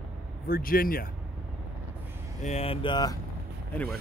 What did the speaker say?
Virginia. And anyway,